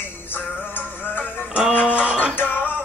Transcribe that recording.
Oh.